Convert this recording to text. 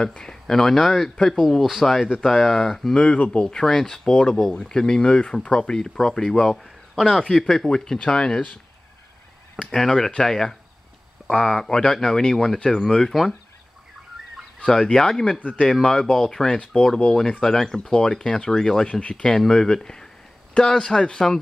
And I know people will say that they are movable, transportable, and can be moved from property to property. Well, I know a few people with containers, and I've got to tell you, I don't know anyone that's ever moved one. So the argument that they're mobile, transportable, and if they don't comply to council regulations, you can move it, does have some